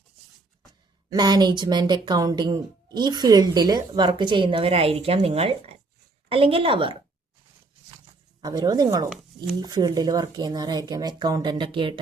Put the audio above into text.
Management, accounting ഈ ഫീൽഡിൽ work ചെയ്യുന്നവരായിരിക്കാം നിങ്ങൾ, അല്ലെങ്കിൽ അവരോ നിങ്ങളോ ഈ ഫീൽഡിൽ വർക്ക് ചെയ്യുന്നവരായിരിക്കാം, അക്കൗണ്ടന്റ് ഒക്കെ.